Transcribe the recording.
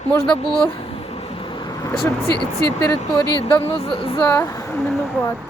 Можна було, щоб ці території давно замінувати.